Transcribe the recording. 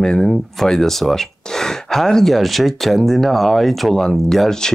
Faydası var. Her gerçek kendine ait olan gerçeği.